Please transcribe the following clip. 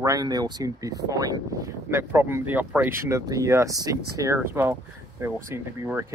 Round, they all seem to be fine. No problem with the operation of the seats here as well. They all seem to be working.